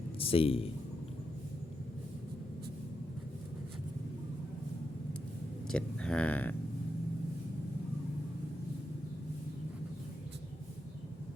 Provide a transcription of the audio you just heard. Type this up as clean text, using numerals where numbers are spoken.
4 75